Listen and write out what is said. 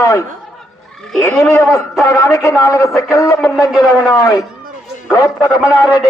8వ స్థానానికి 4 సెకండ్ల ముందంజలో ఉన్నాయి. గోప రమణారెడ్డి.